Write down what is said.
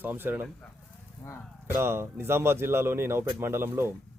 స్వామి శరణం. ఇక్కడ నిజామాబాద్ జిల్లాలోని నవపేట మండలంలో